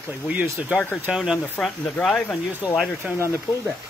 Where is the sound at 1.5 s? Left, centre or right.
Centre.